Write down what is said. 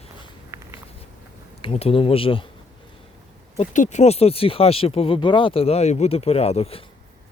От воно може. От тут просто ці хащі повибирати, да, і буде порядок.